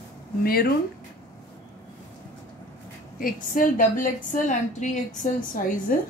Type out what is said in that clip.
Maroon, XL, double XL and 3XL size.